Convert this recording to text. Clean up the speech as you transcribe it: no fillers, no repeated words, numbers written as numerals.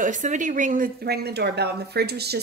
If somebody rang the doorbell and the fridge was just